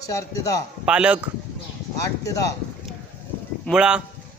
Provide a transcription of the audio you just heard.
4 ते 10. पालक? 8 ते 10. मुळा?